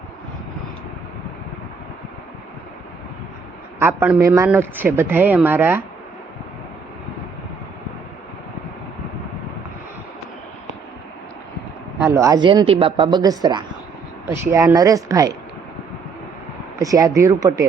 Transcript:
આ પણ મહેમાનો જ છે બધાય અમારા. હાલો, આ જયંતિ બાપા બગસરા, પછી આ નરેશભાઈ, પછી આ ધીરુ પટેલ.